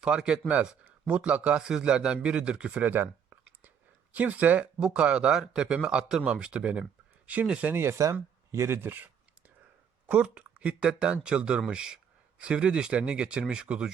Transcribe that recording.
Fark etmez. Mutlaka sizlerden biridir küfür eden. Kimse bu kadar tepemi attırmamıştı benim. Şimdi seni yesem yeridir. Kurt hiddetten çıldırmış. Sivri dişlerini geçirmiş.